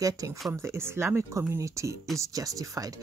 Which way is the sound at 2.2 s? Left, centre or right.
Right.